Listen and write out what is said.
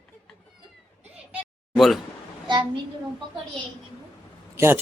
બોલો. આ મીંદડું પકડી આવી હું. ક્યાંથી?